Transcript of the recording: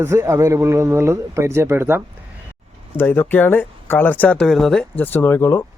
Available എന്നുള്ളത് പരിചയപ്പെടുത്താം. ഇതൊക്കെയാണ് കളർ ചാർട്ട് വരുന്നത്. ജസ്റ്റ് നോക്കിക്കോളൂ.